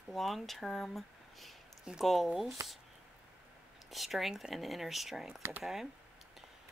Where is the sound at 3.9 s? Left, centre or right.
Centre.